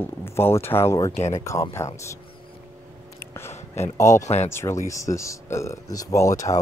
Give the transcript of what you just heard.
Volatile organic compounds. And all plants release this volatile